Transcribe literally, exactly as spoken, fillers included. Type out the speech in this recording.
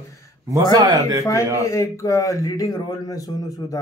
मजा आया देख के यार। एक लीडिंग रोल में सोनू सूद।